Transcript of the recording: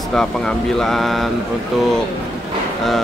Setelah pengambilan untuk